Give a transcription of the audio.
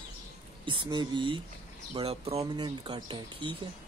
इसमें भी बड़ा प्रोमिनेंट कट है, ठीक है।